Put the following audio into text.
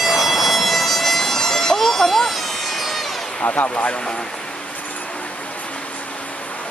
โอ้ขอโทษ เอาทาบลายลงมา